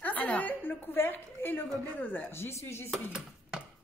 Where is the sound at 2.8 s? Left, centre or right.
Centre.